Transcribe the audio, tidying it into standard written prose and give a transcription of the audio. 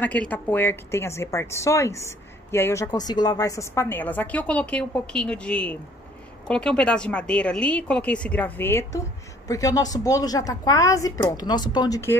Naquele tupperware que tem as repartições, e aí eu já consigo lavar essas panelas. Aqui eu coloquei um pouquinho de... Coloquei um pedaço de madeira ali, coloquei esse graveto, porque o nosso bolo já tá quase pronto. O nosso pão de queijo.